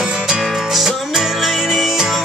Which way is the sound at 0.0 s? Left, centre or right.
Centre.